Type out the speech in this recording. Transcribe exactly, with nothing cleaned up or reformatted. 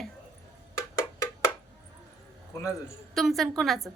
कोणाचं? तुमचं आणि कोणाचं?